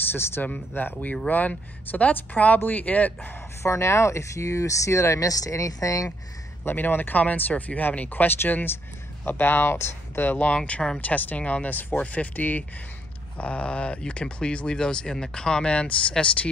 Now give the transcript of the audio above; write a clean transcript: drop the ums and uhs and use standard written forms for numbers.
System that we run. So that's probably it for now. If you see that I missed anything, let me know in the comments, or if you have any questions about the long-term testing on this 450, you can please leave those in the comments. ST.